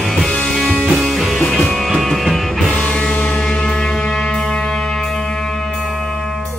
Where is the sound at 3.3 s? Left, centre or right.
Centre.